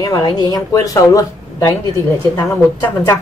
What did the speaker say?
Anh em mà đánh thì anh em quên sầu luôn, đánh thì tỷ lệ chiến thắng là 100%.